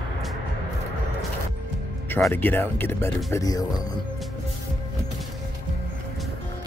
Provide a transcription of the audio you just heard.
Try to get out and get a better video of him.